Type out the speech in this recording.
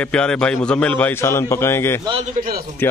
प्यारे भाई मुजम्मिल भाई सालन पकाएंगे।